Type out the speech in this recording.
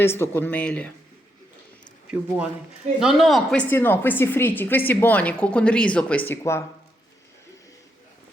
Questo con mele. Più buoni. No, no, questi no, questi fritti, questi buoni, con riso questi qua.